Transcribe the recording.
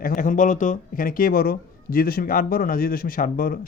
এখন বলো তো এখানে কে বড়, 0.8 বড় না 0.7 বড়?